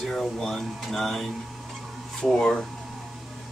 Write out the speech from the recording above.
0194.